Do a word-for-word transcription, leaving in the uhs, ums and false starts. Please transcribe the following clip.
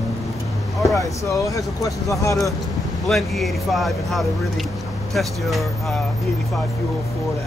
All right, so I have some questions on how to blend E eighty-five and how to really test your uh, E eighty-five fuel for the